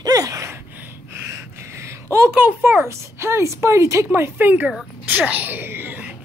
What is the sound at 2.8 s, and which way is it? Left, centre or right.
A woman's voice, right.